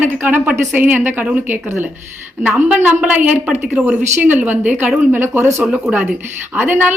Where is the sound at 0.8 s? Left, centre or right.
Right.